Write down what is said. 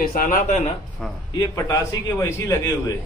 निशानात है ना, हाँ। ये पटासी के वैसी लगे हुए।